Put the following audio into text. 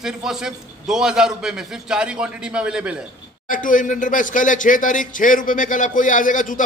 सिर्फ और सिर्फ 2000 रुपए में, सिर्फ 4 ही क्वांटिटी में अवेलेबल है। Back to enterprise, कल है 6 तारीख, 6 रुपए में कल आपको ये आ जाएगा जूता।